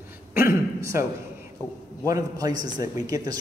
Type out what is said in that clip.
So one of the places that we get this